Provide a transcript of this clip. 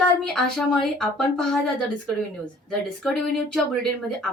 मी आशा माळी. आपण पाहता the Discovery news. The discovery न्यूजच्या बुलेटिनमध्ये.